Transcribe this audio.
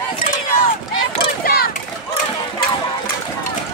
Vecino, escucha.